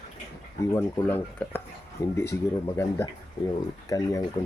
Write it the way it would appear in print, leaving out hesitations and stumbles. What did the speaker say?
Iwan ko lang, hindi siguro maganda yung kanyang.